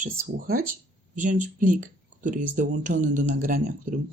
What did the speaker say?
Przesłuchać, wziąć plik, który jest dołączony do nagrania, w którym